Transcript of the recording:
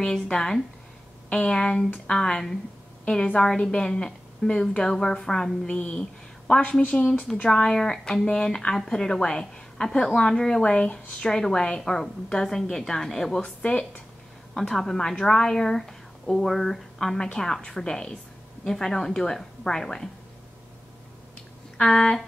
Is done, and it has already been moved over from the wash machine to the dryer, and then I put it away. I put laundry away straight away or it doesn't get done. It will sit on top of my dryer or on my couch for days if I don't do it right away.